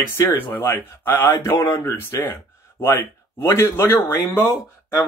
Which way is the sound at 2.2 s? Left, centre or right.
Left.